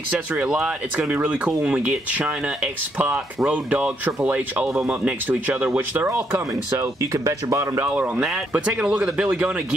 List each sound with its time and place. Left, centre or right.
0.1 s speech: centre
4.6 s speech: centre; by 6.2 s right
6.3 s speech: right
7.9 s speech: centre